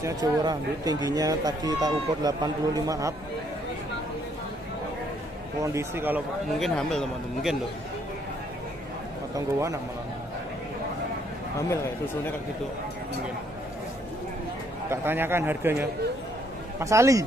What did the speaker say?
Jawa Randu, tingginya tadi tak ukur 85 up. Kondisi kalau mungkin hamil teman-teman, mungkin loh. Atau nggawa anak malah. Hamil kayak susunya kayak gitu mungkin. Tak tanyakan harganya. Mas Ali.